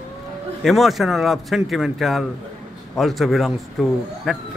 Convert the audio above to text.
Emotional of sentimental also belongs to.